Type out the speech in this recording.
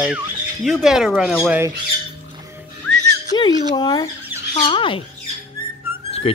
You better run away. Here you are. Hi.